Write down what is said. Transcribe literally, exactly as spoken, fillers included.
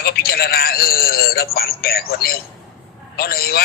ก็พิจารณาเออเราฝันแปลกวันนี้ ก็เลยว่า